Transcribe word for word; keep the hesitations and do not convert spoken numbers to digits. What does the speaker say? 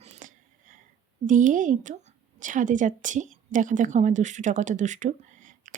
দিয়ে এই তো ছাদে যাচ্ছি। দেখো দেখো আমার দুষ্টুটা কত দুষ্টু।